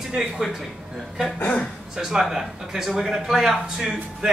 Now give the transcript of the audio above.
To do it quickly. Okay? So it's like that. Okay, so we're going to play up to there.